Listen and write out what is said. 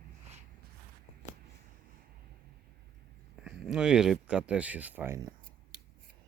No i rybka też jest fajna.